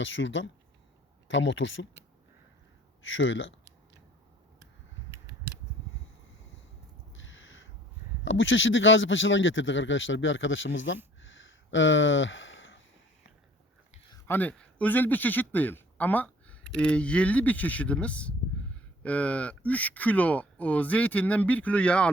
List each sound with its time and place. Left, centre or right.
0.0 s speech: left
3.0 s speech: left
7.1 s crow: left
8.2 s a man's voice: left
14.1 s speech: centre